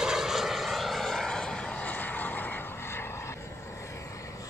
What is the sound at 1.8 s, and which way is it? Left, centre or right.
Vehicle, left.